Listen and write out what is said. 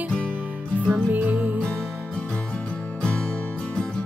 For me.